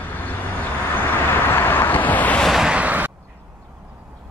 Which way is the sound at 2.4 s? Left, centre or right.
Centre.